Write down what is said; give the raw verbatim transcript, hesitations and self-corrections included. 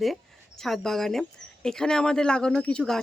ছাদ বাগানে। এখানে আমাদের লাগানো কিছু গাছ।